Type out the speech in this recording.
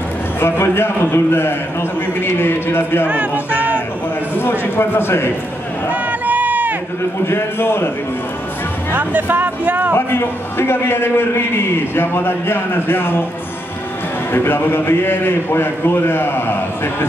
Lo accogliamo sul nostro femminile, ce l'abbiamo con 41,56. Del Mugello, Grande Fabio! Fabio di Gabriele Guerrini, siamo ad Agliana, siamo. E bravo Gabriele, poi ancora 7.